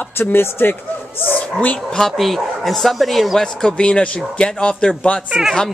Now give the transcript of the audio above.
Optimistic, sweet puppy, and somebody in West Covina should get off their butts and come